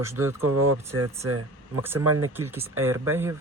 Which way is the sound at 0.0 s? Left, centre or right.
Centre.